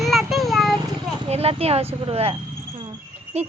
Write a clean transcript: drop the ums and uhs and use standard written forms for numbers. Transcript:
எல்லாத்தையும் வச்சுக்குவேன். எல்லாத்தையும் வச்சுக்கிடுவ. ம். நீ.